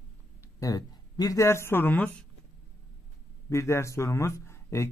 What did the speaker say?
Evet. Bir diğer sorumuz.